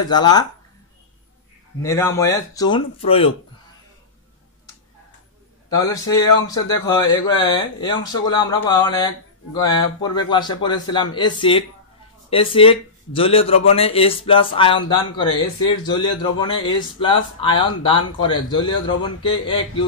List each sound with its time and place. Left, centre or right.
0.0 s speech: centre
1.8 s speech: centre
5.7 s speech: centre